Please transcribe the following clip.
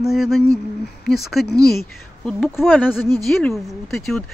Наверное, несколько дней. Вот буквально за неделю вот эти вот.